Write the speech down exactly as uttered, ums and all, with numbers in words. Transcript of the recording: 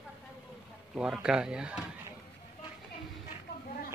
Keluarga ya.